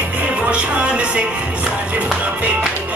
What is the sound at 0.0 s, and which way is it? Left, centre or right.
Music, right.